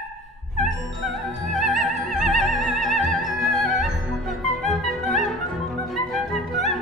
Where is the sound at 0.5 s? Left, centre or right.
Centre.